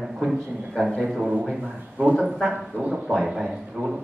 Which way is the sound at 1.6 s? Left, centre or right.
Right.